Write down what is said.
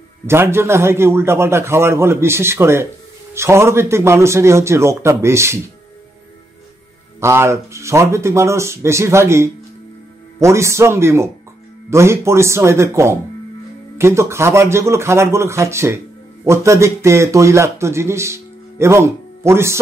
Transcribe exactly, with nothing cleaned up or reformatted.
যার জন্য হয় কি উল্টাপাল্টা খাবার বলে, বিশেষ করে শহরভিত্তিক মানুষেরই হচ্ছে রোগটা বেশি। আর শহরভিত্তিক মানুষ বেশিরভাগই পরিশ্রম বিমুখ, দৈহিক পরিশ্রম এদের কম, কিন্তু খাবার যেগুলো খাবারগুলো খাচ্ছে অত্যাধিক তৈলাক্ত জিনিস এবং পরিশ্রম।